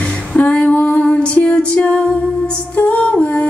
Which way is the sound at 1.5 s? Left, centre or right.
Left.